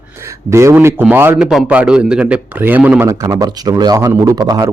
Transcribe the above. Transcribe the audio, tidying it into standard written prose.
దేవుని కుమారుని పంపాడు, ఎందుకంటే ప్రేమను మనం కనబరచడంలో. యోహాను 3:16.